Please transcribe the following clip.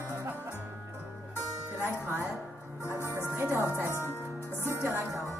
Vielleicht mal das dritte Hochzeitslied. Das siebte reicht auch.